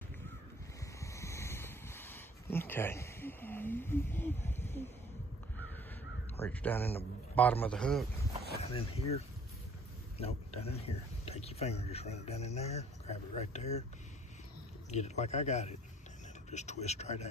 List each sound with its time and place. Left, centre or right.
1.0 s a sound: centre
6.4 s a man's voice: centre
8.7 s speech: left
14.9 s speech: left